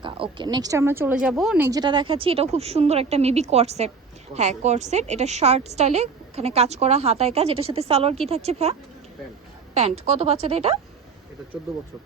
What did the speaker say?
ওকে, next আমরা চলে যাব। নেক্সট যেটা দেখাচ্ছি এটাও খুব সুন্দর একটা মেবি কটসেট। হ্যাঁ, কটসেট, এটা শার্ট স্টাইলে, এখানে কাজ করা, হাতায় কাজ। এটার সাথে সালোয়ার কি থাকছে ভাইয়া? প্যান্ট। কত বাচ্চাদের এটা? এটা 14 বছর।